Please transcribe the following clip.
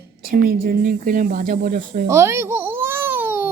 최민준님 그냥 맞아버렸어요. 어이구, 오!